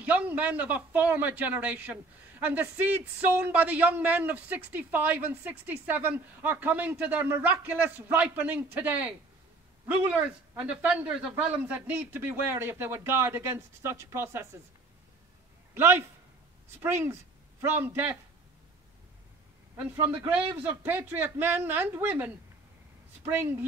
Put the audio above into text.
Young men of a former generation, and the seeds sown by the young men of 65 and 67 are coming to their miraculous ripening today. Rulers and defenders of realms had need to be wary if they would guard against such processes. Life springs from death, and from the graves of patriot men and women spring